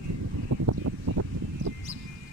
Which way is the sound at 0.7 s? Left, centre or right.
Right.